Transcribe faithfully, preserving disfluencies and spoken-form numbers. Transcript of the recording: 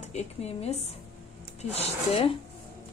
Ekmeğimiz pişti.